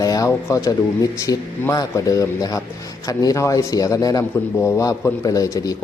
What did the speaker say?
แล้วก็จะดูมิดชิดมากกว่าเดิมนะครับ คันนี้ท่อไอเสียก็แนะนำคุณโบว่าพ่นไปเลยจะดีกว่า